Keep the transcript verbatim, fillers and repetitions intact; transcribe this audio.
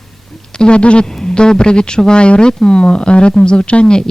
Я дуже добре відчуваю ритм, ритм звучання.